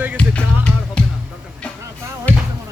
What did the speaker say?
হয়ে গেছে, চা আর হবে না, দরকার নেই। না, চা হয়ে গেছে মনে।